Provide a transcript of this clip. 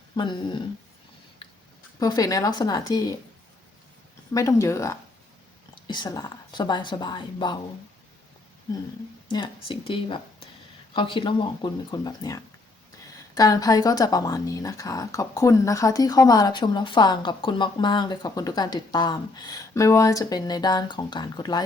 มัน perfect ในลักษณะที่ไม่ต้องเยอะอะอิสระสบายสบายเบา เนี่ยสิ่งที่แบบเขาคิดแล้วมองคุณเป็นคนแบบเนี้ย การไพ่ก็จะประมาณนี้นะคะ ขอบคุณนะคะที่เข้ามารับชมรับฟัง ขอบคุณมาก ๆ เลยขอบคุณทุกการติดตาม ไม่ว่าจะเป็นในด้านของการกดไลค์